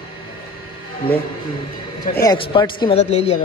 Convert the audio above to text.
ले। एक्सपर्ट्स की मदद ले लिया।